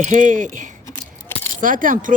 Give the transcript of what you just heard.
Hey. Zaten.